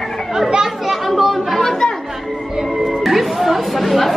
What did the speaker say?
That's it, I'm going back. You're so.